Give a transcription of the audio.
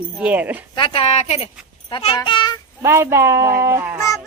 ઘેર. ટાટા કે દે, Tata. Bye bye.